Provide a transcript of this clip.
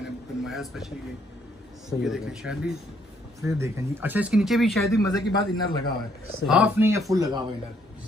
बनवाया स्पेशली ये। देखें शायद भी, फिर देखें जी। अच्छा, इसके नीचे भी शायद भी मजे की बात इनर लगा हुआ है, हाफ नहीं है, फुल लगा हुआ है इनर।